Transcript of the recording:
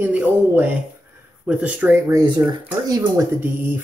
In the old way, with a straight razor, or even with the DE.